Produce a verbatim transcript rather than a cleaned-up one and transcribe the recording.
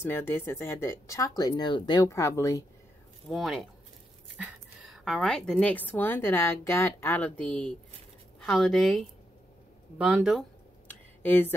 Smell this, since it had that chocolate note, they'll probably want it. All right, the next one that I got out of the holiday bundle is